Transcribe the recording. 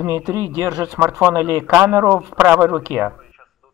Дмитрий держит смартфон или камеру в правой руке.